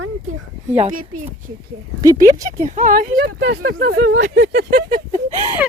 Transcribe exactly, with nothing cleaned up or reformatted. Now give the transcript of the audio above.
Як? Піпіпчики. Піпіпчики? А, я теж так називаю.